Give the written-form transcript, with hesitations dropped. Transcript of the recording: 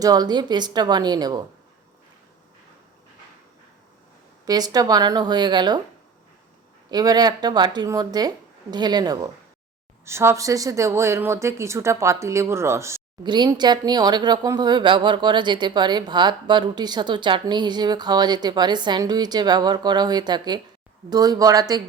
জল দিয়ে পেস্টটা বানিয়ে নেব। পেস্টটা বানানো হয়ে গেল। এবারে একটা বাটির মধ্যে ঢেলে নেব। সব শেষে দেবো এর মধ্যে কিছুটা পাতিলেবুর রস। গ্রিন চাটনি অনেক রকমভাবে ব্যবহার করা যেতে পারে। ভাত বা রুটির সাথেও চাটনি হিসেবে খাওয়া যেতে পারে, স্যান্ডউইচে ব্যবহার করা হয়ে থাকে, দই বড়াতে।